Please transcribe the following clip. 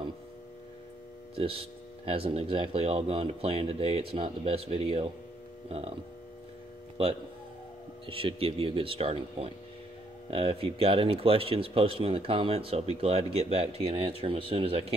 This hasn't exactly all gone to plan today. It's not the best video, but it should give you a good starting point. If you've got any questions, post them in the comments. I'll be glad to get back to you and answer them as soon as I can.